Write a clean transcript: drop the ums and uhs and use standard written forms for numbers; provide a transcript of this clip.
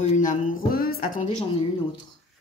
Une amoureuse. Attendez, j'en ai une autre.